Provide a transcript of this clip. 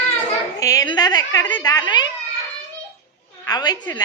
ఏంది అది? ఎక్కడిది దానివి? అవ్వ ఇచ్చిందా?